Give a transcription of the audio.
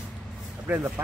அப்படியே இந்த.